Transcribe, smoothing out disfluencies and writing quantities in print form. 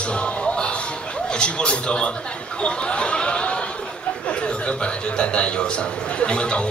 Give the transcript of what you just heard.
啊，有去过芦洲吗？这首歌本来就淡淡忧伤，你们懂。